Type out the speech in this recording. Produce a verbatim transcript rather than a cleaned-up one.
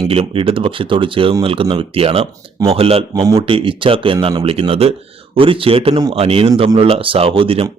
എങ്കിലും ഇടതുപക്ഷത്തോട് ചേർന്ന് നിൽക്കുന്ന വ്യക്തിയാണ്. മോഹൻലാൽ മമ്മൂട്ടി ഇച്ചാക്ക എന്നാണ് വിളിക്കുന്നത്. ഒരു ചേട്ടനും അനിയനും തമ്മിലുള്ള സാഹോദര്യം.